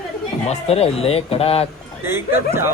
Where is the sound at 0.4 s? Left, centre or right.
Left.